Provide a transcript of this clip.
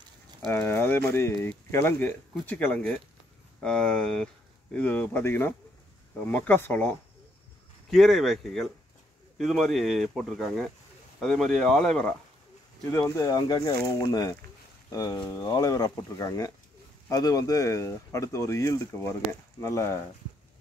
அதே மாதிரி கிழங்கு, குச்சி கிழங்கு, இது பார்த்திங்கன்னா மக்காசோளம், கீரை வகைகள் இது மாதிரி போட்டிருக்காங்க. அதே மாதிரி ஆலோவேரா, இது வந்து அங்கங்கே ஒவ்வொன்று ஆலோவேரா போட்டிருக்காங்க. அது வந்து அடுத்து ஒரு ஈல்டுக்கு வருங்க. நல்ல.